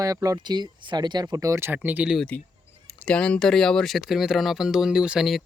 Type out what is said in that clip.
या प्लॉटची 4.5 फुटावर छाटणी केली होती. त्यानंतर यावर शेतकरी मित्रांनो, आपण 2 दिवसांनी एक